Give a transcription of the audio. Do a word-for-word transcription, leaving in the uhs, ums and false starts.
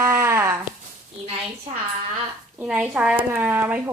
อีไนช้า อีไนชานาไม่